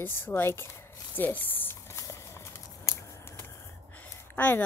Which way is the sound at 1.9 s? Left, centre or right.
Left.